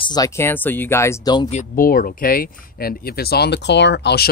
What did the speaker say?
As I can so you guys don't get bored, okay? And if it's on the car, I'll show